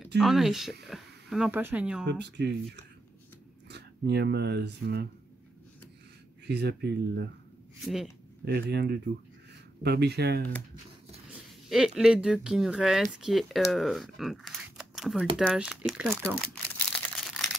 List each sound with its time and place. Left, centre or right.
0.2 s speech: centre
2.0 s speech: right
6.4 s speech: right
7.8 s speech: centre
8.5 s speech: right
11.7 s speech: centre